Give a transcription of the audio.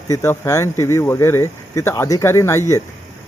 तिथं fan, TV वगैरे, तिथं अधिकारी नाही आहेत.